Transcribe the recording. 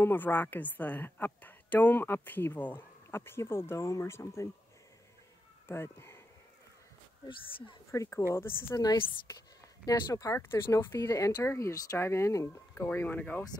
Dome of Rock is the Dome Upheaval Dome or something. But it's pretty cool. This is a nice national park. There's no fee to enter. You just drive in and go where you want to go. So.